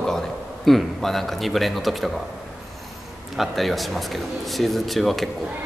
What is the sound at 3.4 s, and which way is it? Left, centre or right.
A man's voice, centre.